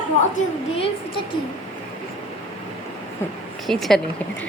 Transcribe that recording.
What is this? এটা কি? কি জানি।